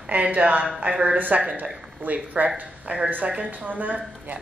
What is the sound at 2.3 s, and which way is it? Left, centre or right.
Speech, right.